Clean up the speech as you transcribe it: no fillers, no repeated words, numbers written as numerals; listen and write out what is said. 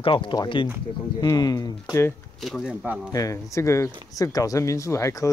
够大间。这空间，这空间很棒哦。哎，这个搞成民宿还可。